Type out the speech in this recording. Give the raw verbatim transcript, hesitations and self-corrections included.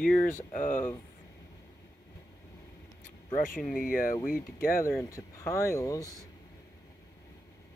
Years of brushing the uh, weed together into piles.